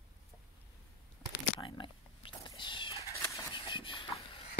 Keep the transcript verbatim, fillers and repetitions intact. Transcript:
Let me find my.